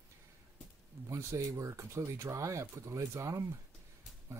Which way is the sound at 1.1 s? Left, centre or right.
Right.